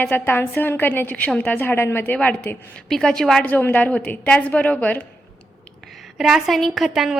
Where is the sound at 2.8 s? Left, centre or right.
Centre.